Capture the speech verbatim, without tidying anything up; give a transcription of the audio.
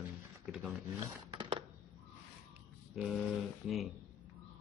Kita ini ke ini.